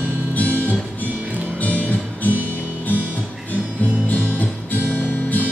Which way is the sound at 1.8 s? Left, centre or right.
Left.